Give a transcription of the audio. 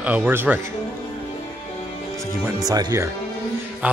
Where's Rick? Looks like he went inside here.